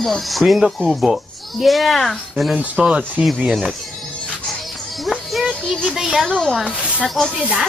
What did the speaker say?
Clean the kubo. Yeah. And install a TV in it. Where's your TV, the yellow one? That's also your dad?